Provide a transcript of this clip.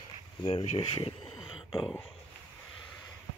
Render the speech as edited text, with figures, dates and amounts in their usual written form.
زي ما شايفين اهو.